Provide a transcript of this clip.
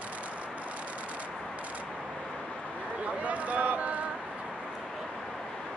감사합니다.